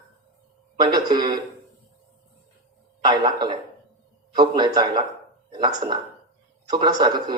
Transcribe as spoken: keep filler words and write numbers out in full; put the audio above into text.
มันก็คือ ไตรลักษณ์อะไร ทุกข์ในไตรลักษณ์ลักษณะ ทุกลักษณะก็คือ